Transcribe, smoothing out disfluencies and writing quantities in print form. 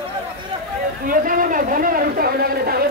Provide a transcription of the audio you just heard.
দুই সাফর মাঝখানো মানুষটা হয় না কেন?